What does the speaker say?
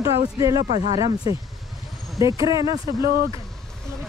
House ले लो आराम से। देख रहे हैं ना सब लोग।